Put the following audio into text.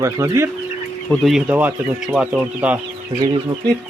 На двір. Буду їх давати ночувати вон туди в желізну клітку.